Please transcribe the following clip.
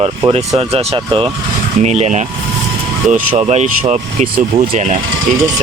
পরিচর্যার সাথেও মিলে না। তো সবাই সব কিছু বুঝে না, ঠিক আছে।